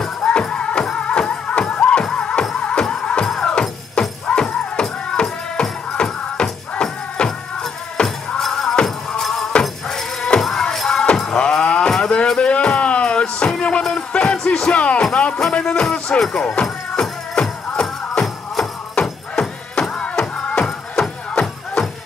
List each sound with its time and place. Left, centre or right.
0.2 s music: centre
9.5 s sheep: centre
10.4 s music: centre
11.9 s a sound: centre
12.4 s music: left
14.7 s music: left
20.5 s music: centre